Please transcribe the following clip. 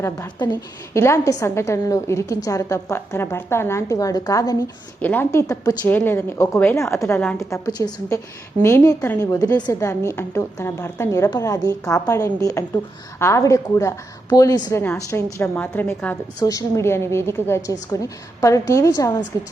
తన భర్తని ఇలాంటి సంఘటనలో ఇరికించారు తప్ప తన భర్త అలాంటి వాడు కాదని, ఎలాంటి తప్పు చేయలేదని, ఒకవేళ అతడు అలాంటి తప్పు చేస్తుంటే నేనే తనని వదిలేసేదాన్ని అంటూ తన భర్త నిరపరాధి, కాపాడండి అంటూ ఆవిడ కూడా పోలీసులను ఆశ్రయించడం మాత్రమే కాదు, సోషల్ మీడియాని వేదికగా చేసుకుని పలు టీవీ ఛానల్స్కి.